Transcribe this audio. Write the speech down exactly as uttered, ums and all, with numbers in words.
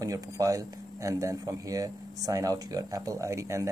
Your profile, and then from here sign out your Apple I D, and then.